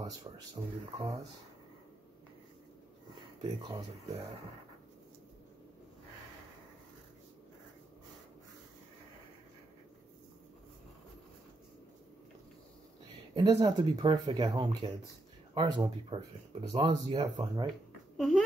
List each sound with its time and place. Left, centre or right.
0.6 s speech: centre
3.2 s speech: right
13.3 s speech: centre
17.6 s a sound: centre